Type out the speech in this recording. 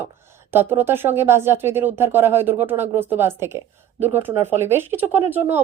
তৎপরতার সঙ্গে বাস যাত্রীদের উদ্ধার করা হয় দুর্ঘটনাগ্রস্ত বাস থেকে। দুর্ঘটনার ফলে বেশ কিছুক্ষণের জন্য।